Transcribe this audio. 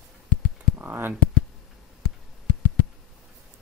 Come on.